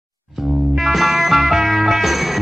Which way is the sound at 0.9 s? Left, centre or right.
Centre.